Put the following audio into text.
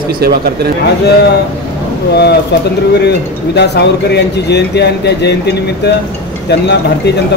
की सेवा करते रहें। आज स्वातंत्र्यवीर विदा सावरकर यांची जयंती आणि त्या जयंतीनिमित्त त्यांना भारतीय जनता.